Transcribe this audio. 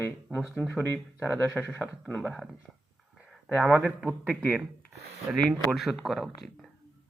মুসলিম শরীফ 4777 নম্বর হাদিস। তাই আমাদের প্রত্যেকের ঋণ পরিশোধ করা উচিত।